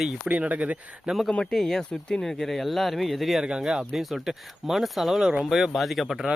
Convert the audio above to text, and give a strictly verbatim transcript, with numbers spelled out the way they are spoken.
இப்படி நடக்குது, நமக்கு மட்டும் ஏன் சுற்றி நிற்கிற எல்லாருமே எதிரியாக இருக்காங்க அப்படின்னு சொல்லிட்டு மனசளவில் ரொம்பவே பாதிக்கப்படுறாரு.